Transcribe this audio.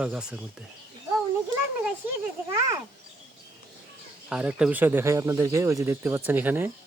গাছের মধ্যে। আর একটা বিষয় দেখাই আপনাদেরকে, ওই যে দেখতে পাচ্ছেন এখানে।